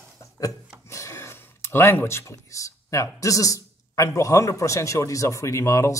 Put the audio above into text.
Language, please. Now, this is, I'm 100% sure these are 3D models.